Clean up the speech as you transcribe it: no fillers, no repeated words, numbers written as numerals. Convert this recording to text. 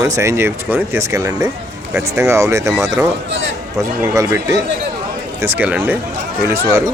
Sign చేయించుకొని తీసుకెళ్ళండి. ఖచ్చితంగా ఆవులు అయితే మాత్రం పసుపు కుంకాలు పెట్టి తీసుకెళ్ళండి. పోలీసు వారు.